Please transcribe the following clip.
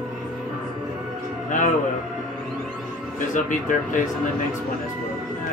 Oh well. Guess I'll be third place in the next one as well.